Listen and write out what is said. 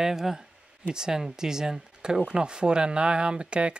Iets in die zin. Kun je ook nog voor en na gaan bekijken.